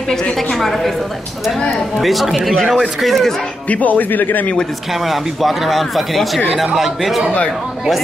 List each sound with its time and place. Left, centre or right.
0.1 s a woman's voice: centre
2.0 s speech: centre
3.6 s speech: left
5.0 s speech: centre
6.5 s speech: centre